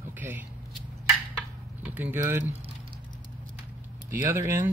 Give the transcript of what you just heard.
Okay, looking good. The other end.